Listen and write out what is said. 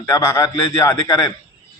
त्या भागातले जे अधिकारी आहेत.